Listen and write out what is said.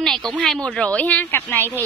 Này cũng 2 mùa rưỡi ha. Cặp này thì.